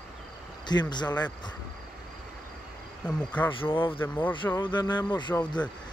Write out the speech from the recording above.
Tim za lepru. Da mu kažu ovde može, ovde ne može, ovde.